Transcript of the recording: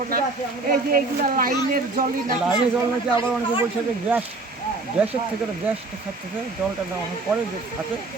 এই যে এগুলা লাইনের জলই না? লাইনে জল নাকি, আবার অনেকে বলছে যে গ্যাসের থেকে গ্যাসটা খাচ্ছে, জলটা নেওয়া পরে যে খাচ্ছে।